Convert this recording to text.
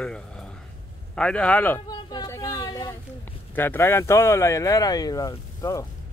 Ahí déjalo. Que traigan todo, la hielera y todo.